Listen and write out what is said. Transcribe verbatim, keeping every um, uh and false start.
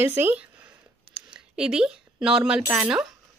ఇది normal pan.